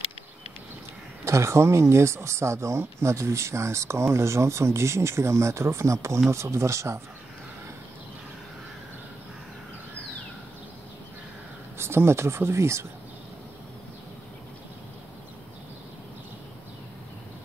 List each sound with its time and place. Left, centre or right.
1.2 s speech: right
11.8 s speech: right